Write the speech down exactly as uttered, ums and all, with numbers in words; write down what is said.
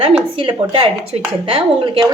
மிக்சியில் போட்டு அடித்து வச்சுருக்கேன். உங்களுக்கு எவ்வளோ